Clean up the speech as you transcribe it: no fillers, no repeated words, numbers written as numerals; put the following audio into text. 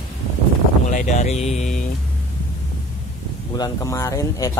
Mulai dari bulan kemarin,